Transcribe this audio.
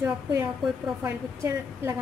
जो आपको यहाँ कोई प्रोफाइल पिक्चर लगा।